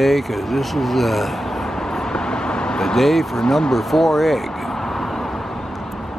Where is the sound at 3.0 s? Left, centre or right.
Centre.